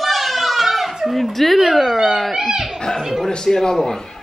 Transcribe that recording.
You did it all right. I want to see another one.